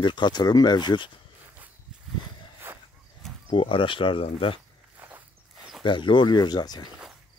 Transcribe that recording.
Bir katılım mevcut. Bu araçlardan da belli oluyor zaten.